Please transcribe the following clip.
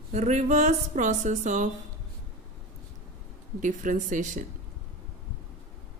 Reverse process of differentiation.